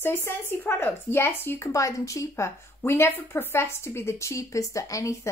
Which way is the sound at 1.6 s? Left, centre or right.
Left.